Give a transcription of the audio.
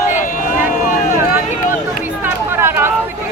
এখন আধিপত্য বিস্তার করা রাজনৈতিক।